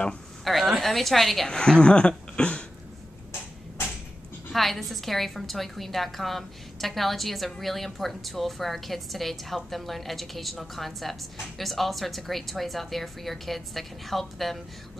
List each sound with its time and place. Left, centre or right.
0.5 s a woman's voice: centre
1.5 s speech: left
4.5 s a woman's voice: centre